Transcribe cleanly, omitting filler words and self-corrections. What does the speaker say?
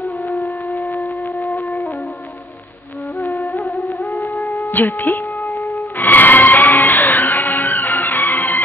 ಜ್ಯೋತಿ.